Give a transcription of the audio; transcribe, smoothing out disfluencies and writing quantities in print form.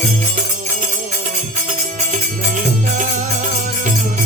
નહીતર.